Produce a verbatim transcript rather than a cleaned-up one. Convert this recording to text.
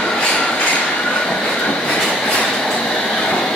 (no speech)